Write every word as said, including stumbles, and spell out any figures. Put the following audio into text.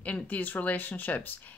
in these relationships.